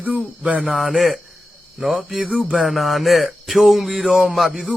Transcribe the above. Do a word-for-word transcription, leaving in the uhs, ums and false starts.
သူဘဏ္ဍာနဲ့နော်ပြည်သူဘဏ္ဍာနဲ့ဖြုံးပြီးတော့မှပြည်သူ။